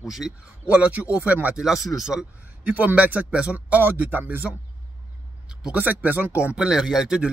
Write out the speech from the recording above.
Coucher, ou alors tu offres un matelas sur le sol. Il faut mettre cette personne hors de ta maison pour que cette personne comprenne les réalités de